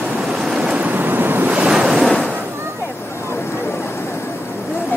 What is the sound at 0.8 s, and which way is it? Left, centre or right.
Waves, right.